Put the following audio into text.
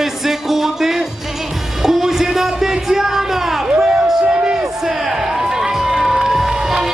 Секунди. Кузіна Тетяна! Перше місце!